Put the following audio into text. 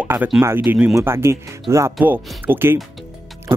avèk mari de nwi, mwen pa gen rapò, ok. Mwen.